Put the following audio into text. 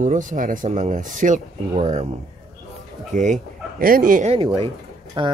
Para sa mga silkworm. Okay? Anyway,